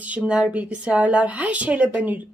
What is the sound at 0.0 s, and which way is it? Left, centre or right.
Speech, right.